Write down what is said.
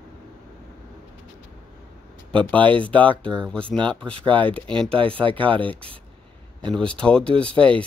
But by his doctor was not prescribed antipsychotics and was told to his face.